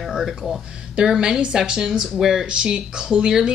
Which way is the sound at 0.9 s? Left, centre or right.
Centre.